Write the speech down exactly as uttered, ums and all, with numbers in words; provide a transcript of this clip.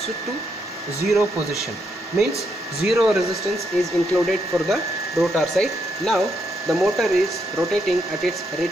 To zero position, means zero resistance is included for the rotor side. Now the motor is rotating at its